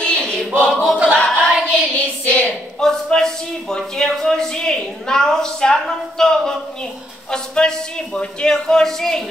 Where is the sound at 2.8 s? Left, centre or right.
Centre.